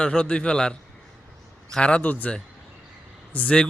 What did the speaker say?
দুই ফেলার, হারা দোষ যায়। যে।